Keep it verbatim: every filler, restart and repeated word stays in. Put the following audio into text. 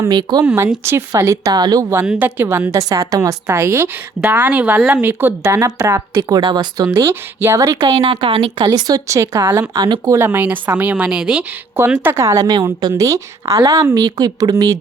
మీకు మంచి ఫలితాలు వందకి వంద శాతం వస్తాయి. దానివల్ల మీకు ధన ప్రాప్తి కూడా వస్తుంది. ఎవరికైనా కానీ కలిసొచ్చే కాలం, అనుకూలమైన సమయం అనేది కొంతకాలమే ఉంటుంది. అలా మీకు ఇప్పుడు మీ.